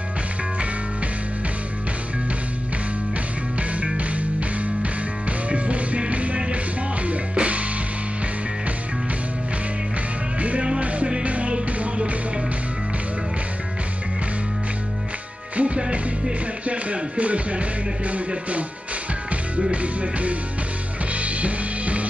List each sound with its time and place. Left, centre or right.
3.8 s music: right
5.5 s music: right
10.8 s music: right
15.5 s music: right
19.7 s music: right